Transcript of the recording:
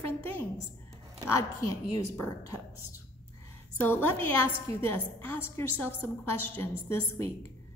Things. God can't use burnt toast. So let me ask you this. Ask yourself some questions this week.